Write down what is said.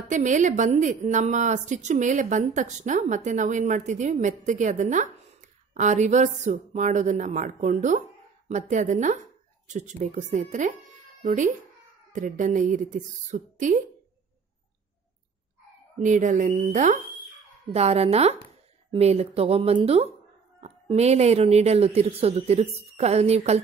ಮತ್ತೆ ಮೇಲೆ ಬಂದು ನಮ್ಮ ಸ್ಟಿಚ್ ಮೇಲೆ ಬಂದ ತಕ್ಷಣ ಮತ್ತೆ ನಾವು ಏನು ಮಾಡ್ತಿದ್ದೀವಿ, ಮೆತ್ತಗೆ ಅದನ್ನು ಆ ರಿವರ್ಸು ಮಾಡೋದನ್ನು ಮಾಡಿಕೊಂಡು ಮತ್ತೆ ಅದನ್ನು ಚುಚ್ಚಬೇಕು ಸ್ನೇಹಿತರೆ. ನೋಡಿ, ಥ್ರೆಡ್ಡನ್ನು ಈ ರೀತಿ ಸುತ್ತಿ ನೀಡಲಿಂದ ದಾರನ ಮೇಲಕ್ಕೆ ತೊಗೊಂಬಂದು ಮೇಲೆ ಇರೋ ನೀಡಲ್ಲು ತಿರುಗಿಸೋದು ನೀವು.